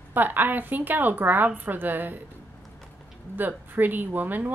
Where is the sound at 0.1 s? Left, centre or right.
Right.